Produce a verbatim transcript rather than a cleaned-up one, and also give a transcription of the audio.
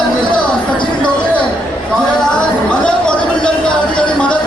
मित्र सचिन डोंगरे, जे आज अनेक बॉडी बिल्डरच्या ठिकाणी मदत.